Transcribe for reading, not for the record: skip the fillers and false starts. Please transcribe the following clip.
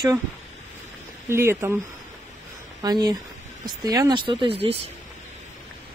Еще летом они постоянно что-то здесь.